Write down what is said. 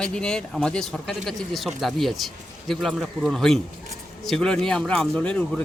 দিনের আমাদের সরকারের কাছে যেসব দাবি আছে, যেগুলো আমরা পূরণ হয়নি, সেগুলো নিয়ে আমরা আন্দোলনের উপরে।